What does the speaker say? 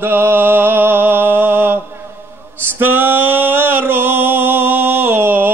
Staro.